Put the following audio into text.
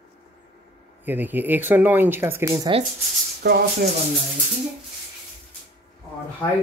ये देखिए 109 इंच का screen size cross में बनना है, ठीक है। और हाइट।